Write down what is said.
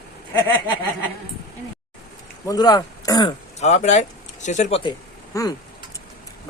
বন্ধুরা, খাওয়া প্রায় শেষের পথে।